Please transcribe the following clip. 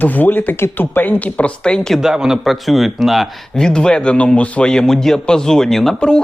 Доволі таки тупенькі, простенькі, да, вони працюють на відведеному своєму діапазоні напруг.